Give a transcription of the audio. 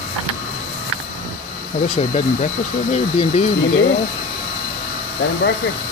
Oh, this is a bed and breakfast over there? B&B? Madero? Bed and breakfast.